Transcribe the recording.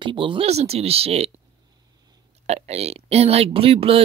People listen to the shit. And like Blue Blood.